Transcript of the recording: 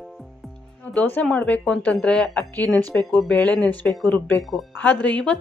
ನಾವು ದೋಸೆ ಮಾಡಬೇಕು ಅಂತಂದರೆ ಅಕ್ಕಿ ನೆನೆಸ್ಬೇಕು, ಬೇಳೆ ನೆನೆಸ್ಬೇಕು, ರುಬ್ಬಬೇಕು. ಆದರೆ ಇವತ್ತು